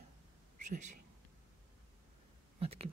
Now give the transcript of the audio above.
Wrzesień. Matki.